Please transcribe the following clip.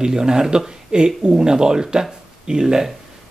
Leonardo e una volta il